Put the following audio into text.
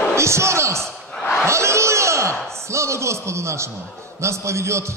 Еще раз! Аллилуйя! Слава Господу нашему! Нас поведет.